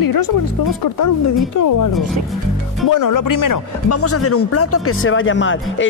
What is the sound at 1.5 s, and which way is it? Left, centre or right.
Speech, left.